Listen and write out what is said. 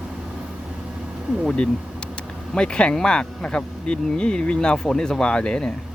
โอ้ดิน ไม่แข็งมากนะครับ ดินงี้วิ่งหน้าฝนนี่สบายเลยเนี่ย